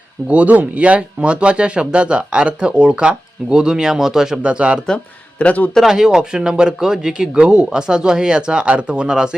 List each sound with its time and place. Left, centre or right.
0.3 s speech: right; by 4.4 s centre
4.4 s speech: right
5.4 s a man's voice: left
5.8 s speech: centre